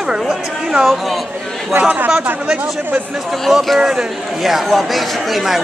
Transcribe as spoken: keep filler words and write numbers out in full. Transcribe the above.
What, you know, well, talk about your relationship with Mister Wilbert. And Yeah, well, basically my